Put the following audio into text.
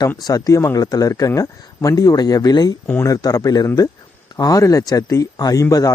சத்தியமங்கலத்தில் இருக்குங்க. வண்டியுடைய விலை ஓனர் தரப்பிலிருந்து 6,50,000.